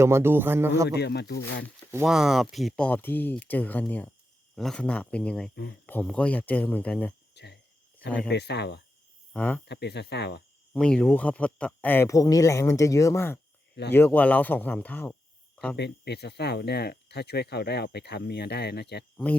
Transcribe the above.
ดี๋ยวมาดูกันนะครับ เออเดี๋ยวมาดูกัน ว่าผีปอบที่เจอกันเนี่ย ลักษณะเป็นยังไง อืม ผมก็อยากเจอเหมือนกันนะ ใช่ ถ้ามัน ใช่ครับ เป็นซ่าวอ่ะ ฮะ ถ้าเป็นซ่าซ่าวอ่ะ ไม่รู้ครับเพราะแต่พวกนี้แรงมันจะเยอะมาก เหรอ เยอะกว่าเรา2-3 เท่าครับ ถ้าเป็นซ่าซ่าวเนี่ย ถ้าช่วยเขาได้เอาไปทำเมียได้นะแจ๊ด ไม่